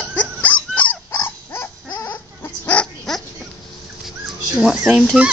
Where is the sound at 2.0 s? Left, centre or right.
Left.